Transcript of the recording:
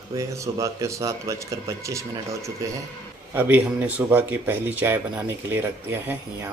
हुए सुबह के 7:25 हो चुके हैं। अभी हमने सुबह की पहली चाय बनाने के लिए रख दिया है। यहाँ।